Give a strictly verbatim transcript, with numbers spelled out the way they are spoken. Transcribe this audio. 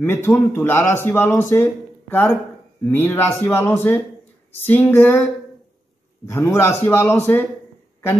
मिथुन तुला राशि वालों से, कर्क मीन राशि वालों से, सिंह धनु राशि वालों से, कन्या।